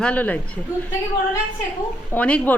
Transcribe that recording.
ভালো লাগছে। দূর থেকে বড় লাগছে খুব। অনেক বড়।